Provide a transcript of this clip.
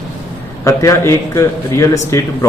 हत्या एक real estate.